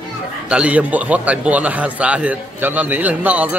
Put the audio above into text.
Tas li yog huab tais npua no xav tias cov no nws ib leeg noj xwb.